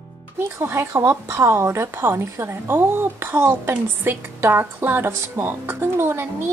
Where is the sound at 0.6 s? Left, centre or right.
Right.